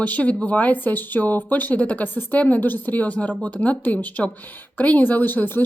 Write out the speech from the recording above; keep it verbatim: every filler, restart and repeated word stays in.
Що відбувається, що в Польщі йде така системна і дуже серйозна робота над тим, щоб в країні залишились лише